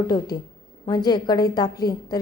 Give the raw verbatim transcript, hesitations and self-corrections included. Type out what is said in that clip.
ठेवते, म्हणजे कढई तापली तर.